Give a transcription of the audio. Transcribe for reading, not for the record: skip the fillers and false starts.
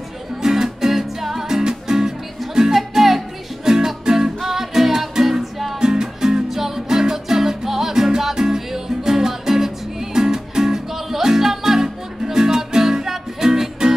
যমুনাতে যায়, পিছন থেকে কৃষ্ণ তখন আরে আরে যায়। জল ভরো জল ভরো রাধে ও গোয়ালের ঝি, কলস আমার পূর্ণ করো রাধে।